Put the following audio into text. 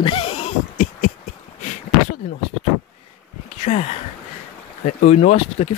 Passou de inóspito. Aqui já é. O inóspito aqui.